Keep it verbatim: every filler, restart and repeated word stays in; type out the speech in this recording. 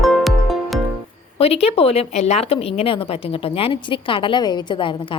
ഒരിക്കൽ പോലും എല്ലാവർക്കും ഇങ്ങനെ ഒന്ന് പറ്റും കേട്ടോ. ഞാൻ ഇച്ചിരി കടല വേവിച്ചതായിരുന്നു.